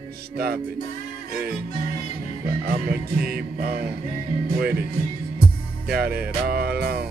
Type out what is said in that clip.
Stop it, yeah. But I'ma keep on with it. Got it all on.